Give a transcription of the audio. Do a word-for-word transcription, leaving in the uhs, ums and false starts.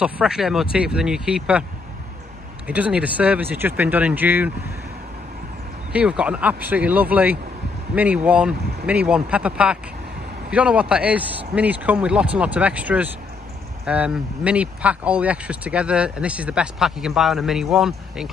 So freshly M O T for the new keeper. It doesn't need a service, it's just been done in June. Here we've got an absolutely lovely Mini one, Mini one Pepper Pack. If you don't know what that is, Minis come with lots and lots of extras. Um, Mini pack all the extras together, and this is the best pack you can buy on a Mini one. It